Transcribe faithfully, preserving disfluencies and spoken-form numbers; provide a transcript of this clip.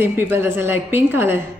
People doesn't like pink color.